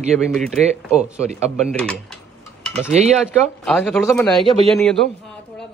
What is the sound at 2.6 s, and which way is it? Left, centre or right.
Cutlery, centre.